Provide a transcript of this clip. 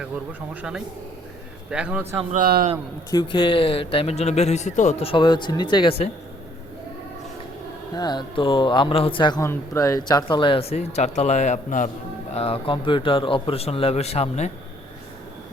করবো, সমস্যা নেই। তো এখন হচ্ছে আমরা কিউকে টাইমের জন্য বের হয়েছি, তো তো সবাই হচ্ছে নিচে গেছে। হ্যাঁ, তো আমরা হচ্ছে এখন প্রায় চারতলায় আছি। চারতলায় আপনার কম্পিউটার অপারেশন ল্যাবের সামনে।